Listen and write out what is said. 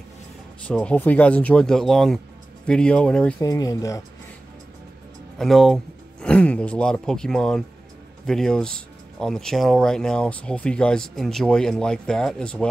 So hopefully you guys enjoyed the long video and everything. And I know there's a lot of Pokemon videos on the channel right now, so hopefully you guys enjoy and like that as well.